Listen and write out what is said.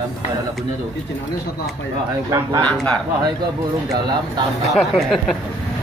Ada lagunya tuh. Ini jenenge soto apa ya? Wahai kau burung, wahai kau burung dalam tangkar.